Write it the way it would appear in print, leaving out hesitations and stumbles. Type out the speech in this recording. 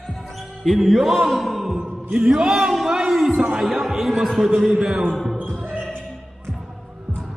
Ilyong! Ilyong! Ay, sayang. Amos for the rebound.